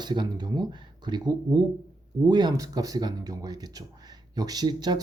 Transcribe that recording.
갖는 경우, 그리고 5의 함수값을 갖는 경우가 있겠죠. 역시 짝.